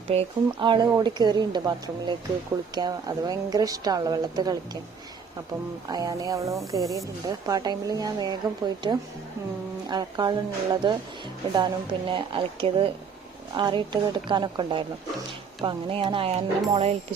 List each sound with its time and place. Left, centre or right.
0.1 s a woman's voice: right
5.9 s a woman's voice: centre